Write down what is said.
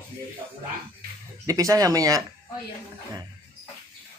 Dipisah ya, Minyak. Oh iya. Nah.